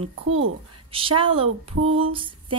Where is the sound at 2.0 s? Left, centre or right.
Centre.